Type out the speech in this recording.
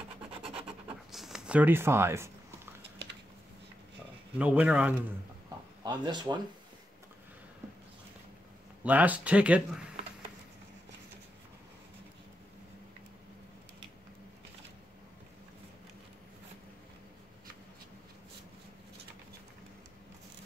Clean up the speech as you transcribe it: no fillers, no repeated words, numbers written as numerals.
35. No winner on this one. Last ticket.